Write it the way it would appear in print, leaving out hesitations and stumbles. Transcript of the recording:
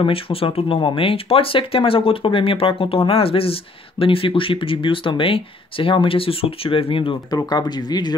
Realmente funciona tudo normalmente. Pode ser que tenha mais algum outro probleminha para contornar, às vezes danifica o chip de BIOS também, se realmente esse surto estiver vindo pelo cabo de vídeo.